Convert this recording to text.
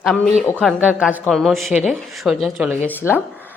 আমি ওখানকার কাজকর্ম সেরে সোজা চলে গেছিলাম।